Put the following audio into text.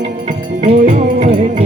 જોયો હોય.